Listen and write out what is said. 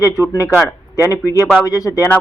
ચૂંટણી કાર્ડ, તેની પીડીએફ આવી જશે. તેના.